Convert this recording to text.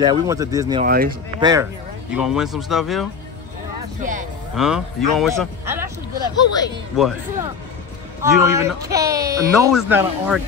Yeah, we went to Disney on Ice. Bear, you going to win some stuff here? Yes. Huh? You going to win some? I'm actually good at Oh, wait. What? You don't even know? Arcade. No, it's not an arcade.